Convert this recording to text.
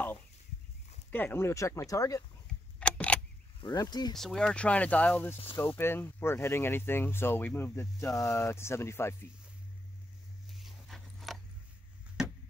Okay, I'm gonna go check my target. We're empty. So we are trying to dial this scope in. We weren't hitting anything, so we moved it to 75 feet.